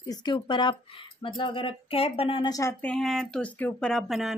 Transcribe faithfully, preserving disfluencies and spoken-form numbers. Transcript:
इसके ऊपर आप मतलब अगर आप कैप बनाना चाहते हैं तो इसके ऊपर आप बना।